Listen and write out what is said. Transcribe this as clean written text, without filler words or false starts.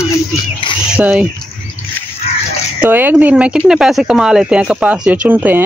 सही। तो एक दिन में कितने पैसे कमा लेते हैं कपास जो चुनते हैं?